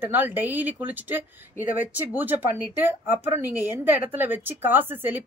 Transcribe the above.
நாள் டெய்லி குளிச்சுட்டு இதை வச்சு பூஜை பண்ணிட்டு அப்புறம் நீங்க எந்த இடத்துல வச்சு காசு.